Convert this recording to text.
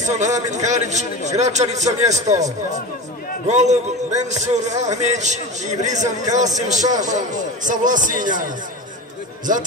Hamid Karić, Gračanica mjesto. Golub Mensur Ahmić i Brizan Kasim Šahman sa Vlasinja. Zatim